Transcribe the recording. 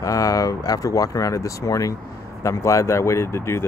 After walking around it this morning, I'm glad that I waited to do